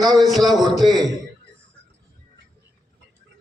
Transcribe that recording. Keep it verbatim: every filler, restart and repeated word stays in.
वेसला होते.